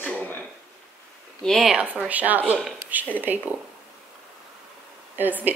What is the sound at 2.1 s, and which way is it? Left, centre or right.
A woman's voice, right.